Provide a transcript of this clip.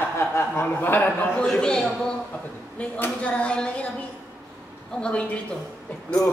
Mau lebaran. Apa iki ya apa? Apa tuh? Lek ono cara lain lagi tapi aku nggak pengen cerita.